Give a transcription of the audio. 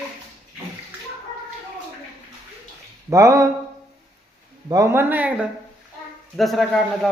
भाऊ, भाऊ म्हण ना एकदा दसरा काढणं.